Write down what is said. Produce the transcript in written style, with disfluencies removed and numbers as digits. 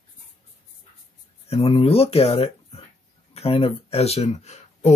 And when we look at it, kind of as an